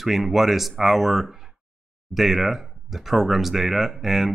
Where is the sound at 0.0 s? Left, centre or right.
Centre.